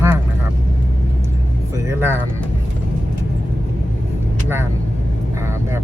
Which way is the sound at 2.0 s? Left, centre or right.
Centre.